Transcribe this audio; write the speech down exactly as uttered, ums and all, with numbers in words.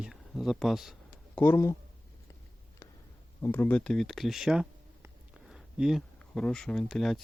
Запас корму, обробити від кліща і хороша вентиляція.